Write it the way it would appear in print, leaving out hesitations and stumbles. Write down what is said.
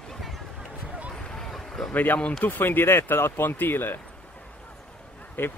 Vediamo un tuffo in diretta dal pontile. E